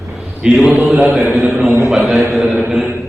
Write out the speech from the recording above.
21-ൽ ആ തെരഞ്ഞെടുപ്പിന് മുമ്പ് പഞ്ചായത്ത് തെരഞ്ഞെടുപ്പിൽ.